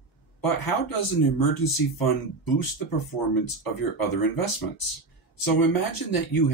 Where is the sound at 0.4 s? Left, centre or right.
Left.